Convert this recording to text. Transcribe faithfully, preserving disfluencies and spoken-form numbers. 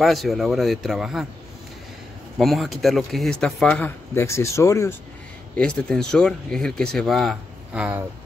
Espacio a la hora de trabajar. Vamos a quitar lo que es esta faja de accesorios. Este tensor es el que se va a